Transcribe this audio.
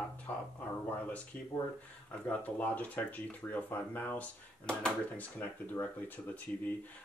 Laptop or wireless keyboard. I've got the Logitech G305 mouse, and then everything's connected directly to the TV.